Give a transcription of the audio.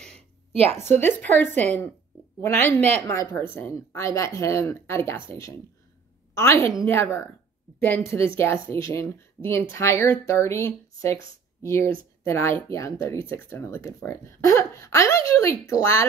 Yeah, so this person, when I met my person, I met him at a gas station. I had never been to this gas station the entire 36 years that I'm 36, don't I look good for it? I'm actually glad.